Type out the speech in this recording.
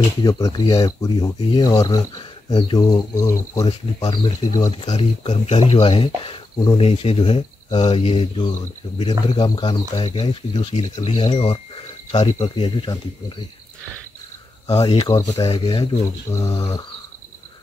की जो प्रक्रिया है पूरी हो गई है और जो फॉरेस्ट डिपार्टमेंट से जो अधिकारी कर्मचारी जो आए हैं उन्होंने इसे जो है ये जो वीरेंद्र का मकान बताया गया है इसकी जो सील कर लिया है और सारी प्रक्रिया जो शांतिपूर्ण रही है। एक और बताया गया है जो।